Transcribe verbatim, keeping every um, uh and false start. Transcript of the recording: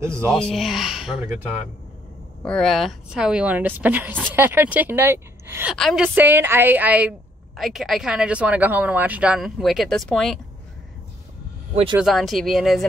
This is awesome. Yeah. We're having a good time. We're, uh, that's how we wanted to spend our Saturday night. I'm just saying, I, I, I, I kinda just wanna go home and watch John Wick at this point, which was on T V and isn't.